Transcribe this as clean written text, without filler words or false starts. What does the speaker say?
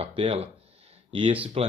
Capela, e esse